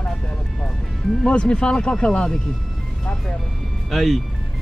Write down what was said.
Na tela, por favor. Moço, me fala qual que é o lado aqui. Na tela aqui. Aí.